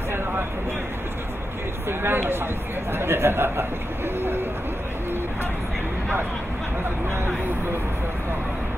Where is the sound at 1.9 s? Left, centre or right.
Right.